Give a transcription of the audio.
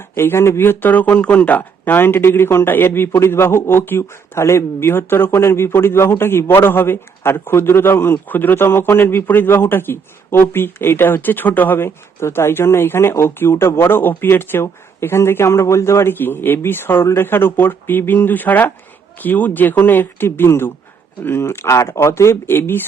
এইখানে বৃহত্তর কোণ কোনটা? 90 ডিগ্রি কোণটা, এর বিপরীত বাহু ও কিউ। তাহলে বৃহত্তর কোণের বিপরীত বাহুটা কি বড় হবে, আর ক্ষুদ্রতম কোণের বিপরীত বাহুটা কি? ওপি, এইটা হচ্ছে ছোট হবে। তো তাই জন্য এখানে ও কিউটা বড় ওপি এর চেয়েও। এখান থেকে আমরা বলতে পারি কি, এবি সরলরেখার উপর পি বিন্দু ছাড়া কিউ যে কোনো একটি বিন্দু, আর অতএব এবি।